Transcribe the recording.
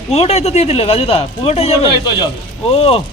পুরোটাই তো দিয়ে দিলে রাজুদা, পুরোটাই যাবে। পুরোটাই তো যাবে। ও।